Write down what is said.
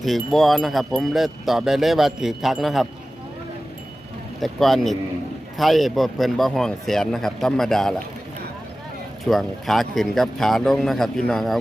ถือบ่นะครับ ผมเลยตอบได้เลยว่าถือคักนะครับ แต่ก่อนนี่ไข่บ่เพิ่นบ่ห้องแสนนะครับ ธรรมดาล่ะ ช่วงขาขึ้นกับขาลงนะครับ พี่น้องเอา